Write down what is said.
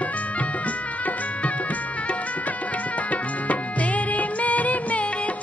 तेरी मेरी मेरी।